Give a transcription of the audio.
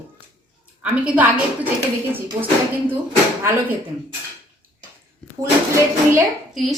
আমি কিন্তু আগে একটু চেখে দেখেছি, পোস্তটা কিন্তু ভালো খেতে। ফুল প্লেট নিলে 30।